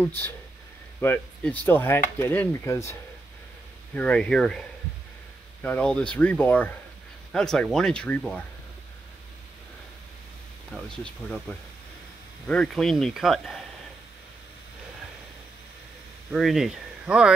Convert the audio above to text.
But it still can't get in because here, right here, got all this rebar. That looks like 1-inch rebar. That was just put up, a very cleanly cut. Very neat. All right.